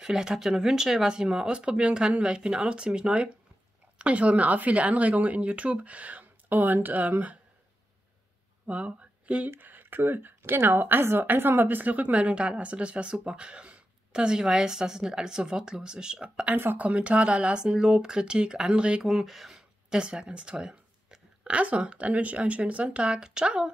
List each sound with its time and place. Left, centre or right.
0.0 s speech: centre; by 7.3 s right
8.6 s speech: right
9.6 s a woman's voice: right; by 19.0 s centre
19.0 s a sound: centre
20.0 s speech: centre
21.5 s a woman's voice: right